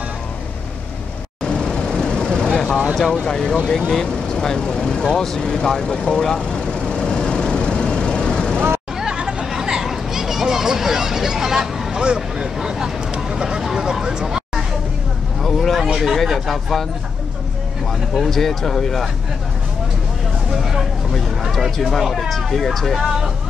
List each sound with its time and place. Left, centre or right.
1.4 s vehicle: centre
3.3 s speech: centre
6.2 s vehicle: centre
9.0 s chatter: centre
9.5 s a sound: centre
12.0 s vehicle: centre
15.4 s a sound: centre
16.0 s speech: centre
18.1 s speech: centre
21.4 s speech: centre